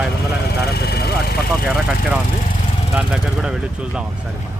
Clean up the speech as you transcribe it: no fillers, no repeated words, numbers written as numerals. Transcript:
500 అనేది బేరం చెప్పినారు. అటు పక్క ఒక ఎర్ర కక్కెర ఉంది, దాని దగ్గర కూడా వెళ్ళి చూద్దాం ఒకసారి మనం.